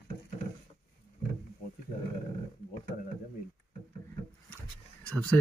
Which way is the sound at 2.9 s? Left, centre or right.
Left.